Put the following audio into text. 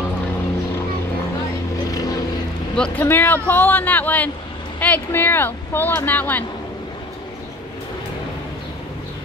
Look, Camaro, pull on that one. Hey, Camaro, pull on that one.